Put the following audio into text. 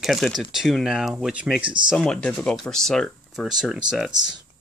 Kept it to 2 now, which makes it somewhat difficult for certain sets.